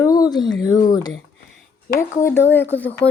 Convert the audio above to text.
Люди, люди, як ви далеко заходите.